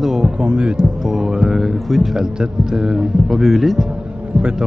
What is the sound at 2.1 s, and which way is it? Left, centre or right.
Speech, centre.